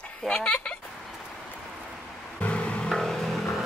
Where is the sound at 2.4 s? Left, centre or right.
Left.